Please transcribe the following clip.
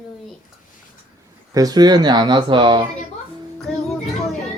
배수연이 안 와서. 그리고 토요일.